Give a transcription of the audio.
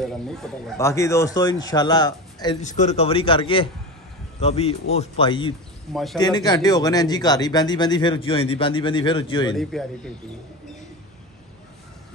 नहीं पता लगा। बाकी दोस्तों, इंशाल्लाह इसको रिकवरी करके तो अभी वो भाई 3 घंटे हो गए ने इंज ही कर रही, ਬਹਿੰਦੀ ਬਹਿੰਦੀ ਫਿਰ ਉੱਚੀ ਹੋ ਜਾਂਦੀ, ਬਹਿੰਦੀ ਬਹਿੰਦੀ ਫਿਰ ਉੱਚੀ ਹੋ ਜਾਂਦੀ। बड़ी प्यारी पेटी है।